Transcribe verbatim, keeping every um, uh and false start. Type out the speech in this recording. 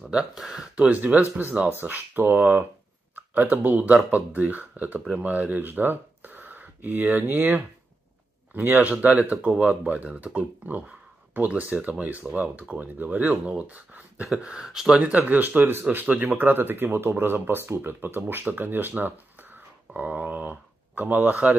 Да? То есть Ди Вэнс признался, что это был удар под дых, это прямая речь, да, и они не ожидали такого от Байдена, такой, ну, подлости, это мои слова, он такого не говорил, но вот, что они так, что, что демократы таким вот образом поступят, потому что, конечно, Камала Харрис.